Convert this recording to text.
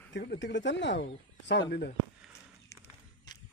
तिकडे तिकडे चल ना सावलीला.